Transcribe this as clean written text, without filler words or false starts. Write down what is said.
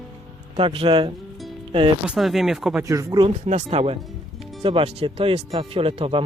Także postanowiłem je wkopać już w grunt na stałe. Zobaczcie, to jest ta fioletowa.